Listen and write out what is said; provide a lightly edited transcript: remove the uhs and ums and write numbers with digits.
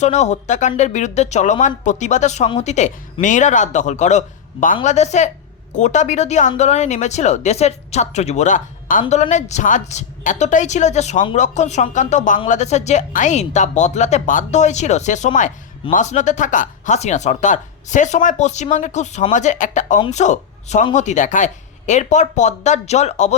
ও হত্যাকাণ্ডের বিরুদ্ধে চলমান প্রতিবাদের সংহতিতে মেয়েরা রাত দখল করো। বাংলাদেশে কোটা বিরোধী আন্দোলনে নেমেছিল দেশের ছাত্র যুবরা। আন্দোলনের ঝাঁঝ এতটাই ছিল যে সংরক্ষণ সংক্রান্ত বাংলাদেশের যে আইন তা বদলাতে বাধ্য হয়েছিল সে সময় মসনদে থাকা হাসিনা সরকার। সে সময় পশ্চিমবঙ্গের খুব সমাজের একটা অংশ সংহতি দেখায়। এরপর পদ্মার জল।